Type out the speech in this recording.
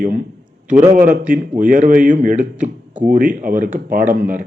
துறவறத்தின் உயர்வையும் எடுத்து கூறி அவருக்கு பாடம்.